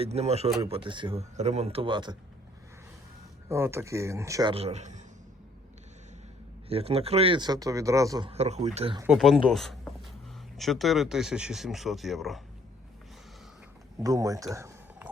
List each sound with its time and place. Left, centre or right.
0.0 s speech: right
3.5 s speech: centre
6.7 s speech: centre
9.0 s speech: centre
14.0 s speech: centre